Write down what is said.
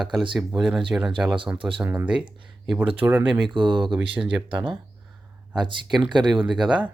కలిసి భోజనం చేయడం చాలా సంతోషంగా ఉంది. ఇప్పుడు చూడండి, మీకు ఒక విషయం చెప్తాను. ఆ చికెన్ కర్రీ ఉంది కదా.